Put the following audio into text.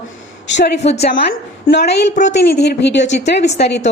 শরীফুজ্জামান, নড়াইল প্রতিনিধির ভিডিও চিত্রে বিস্তারিত।